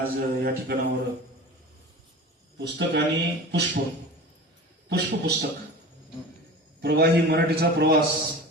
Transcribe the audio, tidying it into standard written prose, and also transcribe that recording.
आज या ठिकाणावर पुस्तक आणि पुष्प, पुष्प पुस्तक, प्रवाही मराठीचा प्रवास.